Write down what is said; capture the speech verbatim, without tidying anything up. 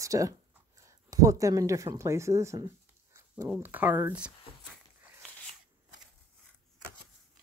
To put them in different places and little cards.